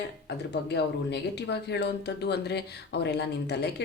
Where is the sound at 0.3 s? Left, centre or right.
Left.